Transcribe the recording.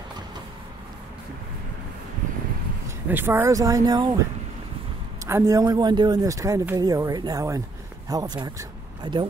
As far as I know, I'm the only one doing this kind of video right now in Halifax. I don't